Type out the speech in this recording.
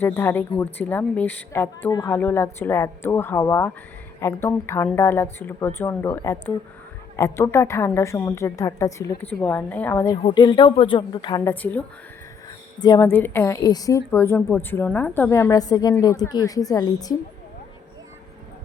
ধারে ঘুরছিলাম, বেশ এত ভালো লাগছিলো, এত হাওয়া, একদম ঠান্ডা লাগছিলো প্রচণ্ড, এতটা ঠান্ডা সমুদ্রের ধারটা ছিল, কিছু বলার নেই। আমাদের হোটেলটাও প্রচণ্ড ঠান্ডা ছিল যে আমাদের এসির প্রয়োজন পড়ছিল না। তবে আমরা সেকেন্ড ডে থেকে এসি চালিয়েছি।